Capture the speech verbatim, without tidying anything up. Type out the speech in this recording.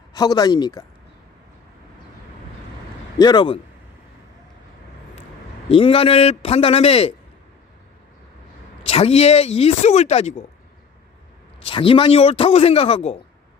하고 다닙니까? 여러분, 인간을 판단함에 자기의 이속을 따지고 자기만이 옳다고 생각하고.